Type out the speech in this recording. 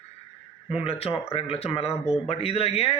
3 லட்சம் 2 லட்சம் மேலே தான் போகும். பட் இதில் ஏன்